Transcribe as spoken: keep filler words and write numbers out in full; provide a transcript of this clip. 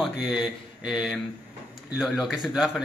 Que eh, lo, lo que es el trabajo en